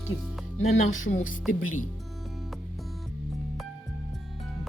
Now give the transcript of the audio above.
На нашому стеблі.